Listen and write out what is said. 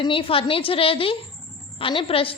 నీ ఫర్నిచర్ ఏది? అని.